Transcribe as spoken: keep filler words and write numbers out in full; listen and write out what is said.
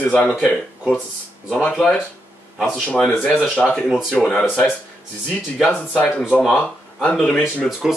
Sagen, okay, kurzes Sommerkleid, hast du schon mal eine sehr, sehr starke Emotion. Ja? Das heißt, sie sieht die ganze Zeit im Sommer andere Mädchen mit kurzen